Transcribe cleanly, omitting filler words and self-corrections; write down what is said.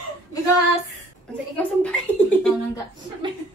Because, ang ikaw sumpay. Ikaw nang ga.